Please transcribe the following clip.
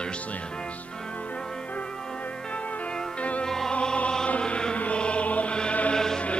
Their sins.